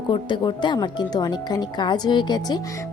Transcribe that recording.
করতে করতে আমার কিন্তু অনেকখানি কাজ হয়ে গেছে।